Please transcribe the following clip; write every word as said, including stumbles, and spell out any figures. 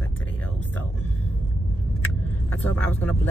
Today though, so I told him I was gonna bless.